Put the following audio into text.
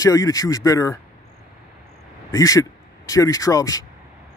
Tell you to choose better. And you should tell these tribes.